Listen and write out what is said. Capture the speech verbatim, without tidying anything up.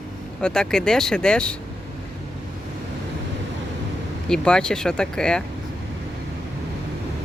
Отак ідеш, ідеш і бачиш отаке.